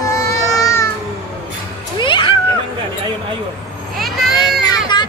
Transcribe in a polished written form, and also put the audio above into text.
Enak nggak di ayun-ayun? Enak.